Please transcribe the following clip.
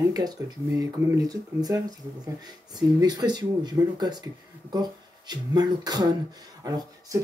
Un casque, tu mets quand même les trucs comme ça, enfin, c'est une expression, j'ai mal au casque, d'accord? J'ai mal au crâne. Alors, c'est